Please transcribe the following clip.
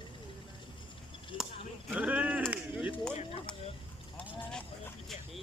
เฮ้ย